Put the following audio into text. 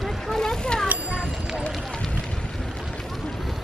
Ga lekker.